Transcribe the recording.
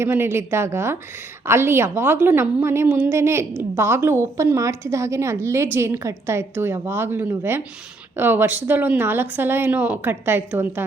ಮನೇಲಿದ್ದಾಗ ಅಲ್ಲಿ ಯಾವಾಗಲೂ ನಮ್ಮ ಮನೆ ಮುಂದೆಯೇ ಬಾಗಿಲು ಓಪನ್ ಮಾಡ್ತಿದ್ದ ಹಾಗೆಯೇ ಅಲ್ಲೇ ಜೇನು ಕಟ್ತಾಯಿತ್ತು ಯಾವಾಗ್ಲೂ. ವರ್ಷದಲ್ಲಿ ಒಂದು 4 ಸಲ ಏನೋ ಕಟ್ತಾಯಿತ್ತು ಅಂತ.